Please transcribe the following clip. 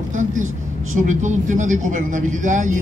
Importantes, sobre todo un tema de gobernabilidad y